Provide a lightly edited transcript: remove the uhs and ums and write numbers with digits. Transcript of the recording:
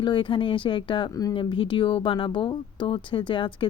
এখানে এসে একটা ভিডিও বানাবো। তো হচ্ছে যে আজকে।